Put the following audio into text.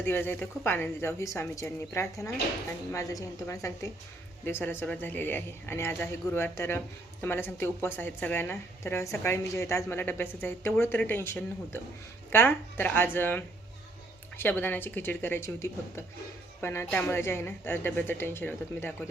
दिवस आहे तर खूप आनंदी जाऊ ही स्वामीचरणी प्रार्थना. आणि माझं जे आहे तुम्हाला सांगते, दिवसाला सुरुवात झालेली आहे आणि आज आहे गुरुवार. तर तुम्हाला सांगते, उपवास आहेत सगळ्यांना. तर सकाळी मी जे आहे आज मला डब्याचं जे आहे तेवढं तरी टेन्शन नव्हतं का, तर आज साबुदाण्याची खिचडी करायची होती फक्त. पण त्यामुळे जे आहे ना, तर डब्याचं टेन्शन होतं. मी दाखवते.